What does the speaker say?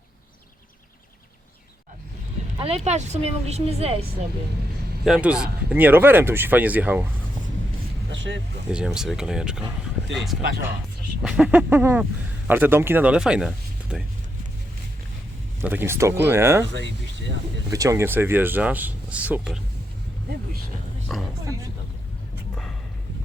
Ale patrz, w sumie mogliśmy zejść sobie. Ja bym tu. Nie, rowerem to by się fajnie zjechało. Za szybko. Jedziemy sobie kolejeczką. Ty, patrz o. Ale te domki na dole fajne. Tutaj. Na takim stoku, nie? Zajebiście, ja pierdolę. Wyciągiem sobie wjeżdżasz. Super. Nie bój się. Jestem przy tobie.